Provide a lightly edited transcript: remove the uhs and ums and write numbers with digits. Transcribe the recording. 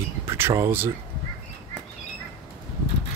Patrols it.